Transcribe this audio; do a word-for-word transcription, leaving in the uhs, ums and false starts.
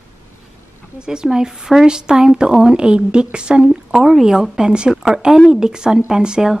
This is my first time to own a Dixon Oriole pencil or any Dixon pencil.